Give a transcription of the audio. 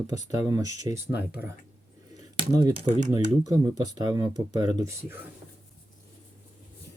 Поставимо ще й снайпера. Ну, відповідно, Люка ми поставимо попереду всіх.